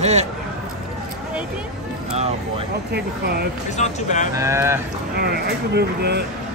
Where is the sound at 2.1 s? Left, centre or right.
Centre.